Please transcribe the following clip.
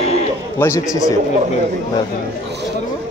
الله يجيب التيسير. الله يرحمه.